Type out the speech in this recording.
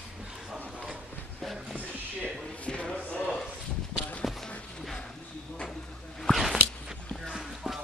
That piece of shit. Shut up.